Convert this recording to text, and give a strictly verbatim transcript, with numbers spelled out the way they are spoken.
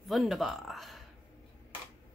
Wunderbar.